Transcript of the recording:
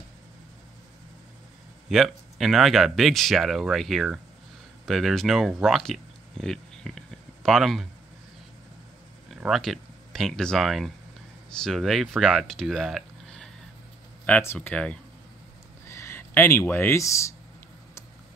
Yep, and now I got a big shadow right here. But there's no rocket. Bottom rocket paint design. So they forgot to do that. That's okay. Anyways,